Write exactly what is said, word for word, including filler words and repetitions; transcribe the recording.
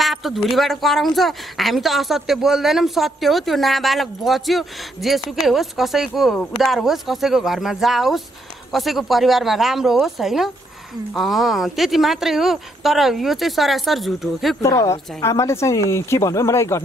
पाप त धुरीबाट कराउँछ, हामी त असत्य बोल्दैनौँ, सत्य हो। त्यो नाबालक बच्यो, जेसुकै होस्, कसैको उद्धार होस्, कसैको घरमा जाओस्, कसैको परिवारमा राम्रो होस्, होइन, अँ त्यति मात्रै हो। तर यो चाहिँ सरासर झुट हो के। तर आमाले चाहिँ के भन्नुभयो मलाई?